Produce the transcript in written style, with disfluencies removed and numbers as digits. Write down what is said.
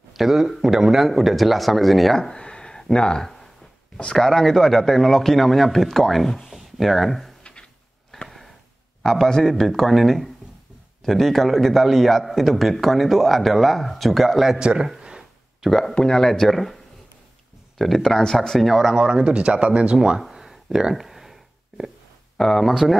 Itu mudah-mudahan udah jelas sampai sini ya. Nah, sekarang itu ada teknologi namanya Bitcoin, ya kan? Apa sih Bitcoin ini? Jadi kalau kita lihat itu Bitcoin itu adalah juga ledger, juga punya ledger. Jadi transaksinya orang-orang itu dicatatin semua, ya kan? Maksudnya